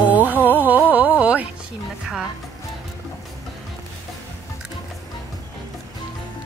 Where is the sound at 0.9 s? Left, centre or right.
Centre.